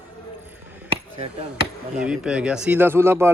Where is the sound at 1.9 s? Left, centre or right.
Centre.